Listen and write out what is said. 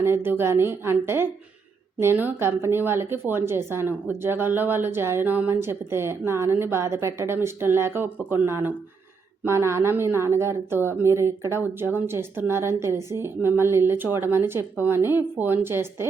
మానేద్దు కానీ అంటే నేను కంపెనీ వాళ్ళకి ఫోన్ చేశాను. ఉద్యోగంలో వాళ్ళు జాయిన్ అవ్వమని చెబితే నాన్నని బాధ పెట్టడం ఇష్టం లేక ఒప్పుకున్నాను. మా నాన్న మీ నాన్నగారితో మీరు ఇక్కడ ఉద్యోగం చేస్తున్నారని తెలిసి మిమ్మల్ని ఇల్లు చూడమని చెప్పమని ఫోన్ చేస్తే.